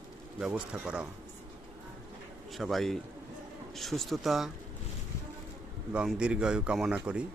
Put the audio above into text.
ব্যবস্থা করা। সবাই সুস্থতা এবং দীর্ঘায়ু কামনা করি।